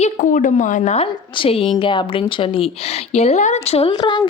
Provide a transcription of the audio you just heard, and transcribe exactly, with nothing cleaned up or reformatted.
கூடுமானால் செய்யுங்க அப்படின்னு சொல்லி எல்லாரும் சொல்கிறாங்க.